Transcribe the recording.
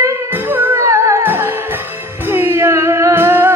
Kaya.